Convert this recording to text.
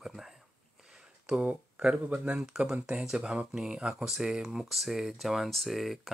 करना है। तो कर्म बंधन कब बनते हैं? जब हम अपनी आँखों से, मुख से, जबान से,